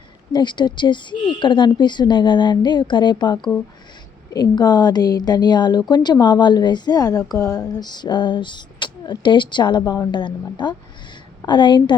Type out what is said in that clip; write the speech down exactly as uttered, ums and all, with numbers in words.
Next వచ్చేసి ఇక్కడ కనిపిస్తున్నాయి కదండి కరివేపాకు, ఇంకా అది ధనియాలు, కొంచెం ఆవాలు వేస్తే అదొక టేస్ట్ చాలా బాగుంటుంది అనమాట. అది అయిన.